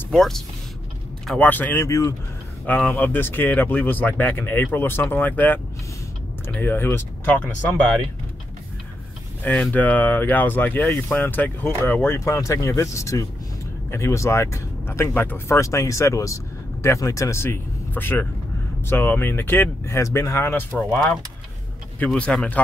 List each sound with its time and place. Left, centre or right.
0.1 s speech: centre
1.4 s speech: left
1.8 s speech: left
2.6 s speech: left
6.6 s speech: left
7.2 s speech: left
9.4 s speech: left
12.3 s speech: left
22.0 s speech: centre